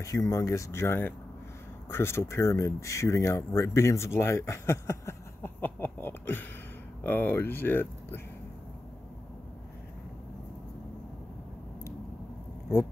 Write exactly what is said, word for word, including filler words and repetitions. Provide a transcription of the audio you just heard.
A humongous giant crystal pyramid shooting out beams of light. Oh shit. Whoop.